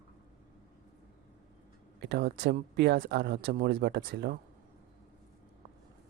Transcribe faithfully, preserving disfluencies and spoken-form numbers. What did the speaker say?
এটা হচ্ছে পেঁয়াজ আর হচ্ছে মরিচ বাটা ছিল।